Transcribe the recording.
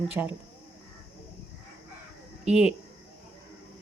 ఏ.